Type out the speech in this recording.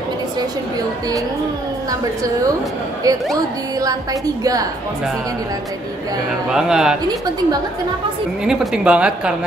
Administration Building number 2 itu di lantai 3, posisinya di lantai 3. Benar banget. Ini penting banget, kenapa sih? Ini penting banget karena